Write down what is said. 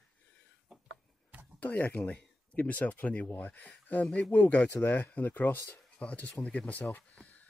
Diagonally, give myself plenty of wire. It will go to there and across, but I just want to give myself